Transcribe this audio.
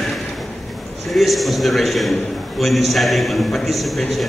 Serious consideration when deciding on participation.